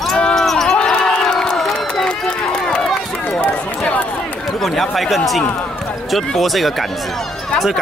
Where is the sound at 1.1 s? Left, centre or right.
Centre.